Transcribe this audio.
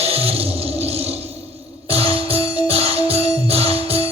(no speech)